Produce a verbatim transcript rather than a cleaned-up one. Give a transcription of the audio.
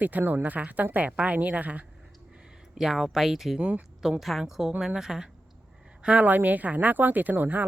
ติดถนนนะคะ ตั้งแต่ป้ายนี้นะคะ ยาวไปถึงตรงทางโค้งนั้นนะคะ ห้าร้อย เมตรค่ะ หน้ากว้างติดถนน